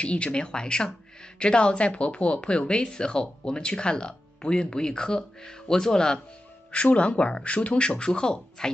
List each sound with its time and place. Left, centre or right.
0.0 s speech: left
6.7 s speech: left